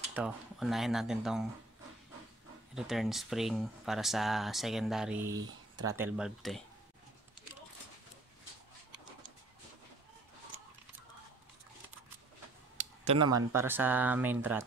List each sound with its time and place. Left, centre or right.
0.1 s speech: centre
2.7 s speech: centre
12.7 s a sound: centre
13.5 s speech: centre